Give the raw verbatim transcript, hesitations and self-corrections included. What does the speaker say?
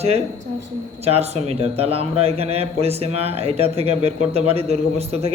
চারশো মিটার। চারশো মিটার। তাহলে আমরা এখানে পরিসীমা এটা থেকে বের করতে পারি, দৈর্ঘ্য প্রস্থ থেকে।